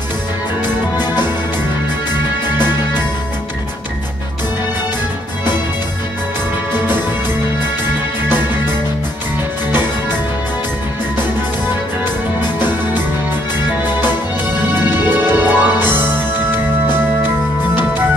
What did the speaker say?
(no speech)